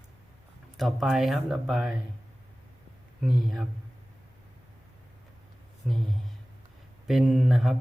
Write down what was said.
ต่อไปครับต่อไป นี่ครับ นี่ เป็นนะครับ